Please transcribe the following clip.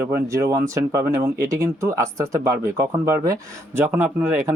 0.01 Saint পাবেন এবং এটি কিন্তু আস্তে আস্তে বাড়বে। কখন বাড়বে? যখন আপনারা এখানে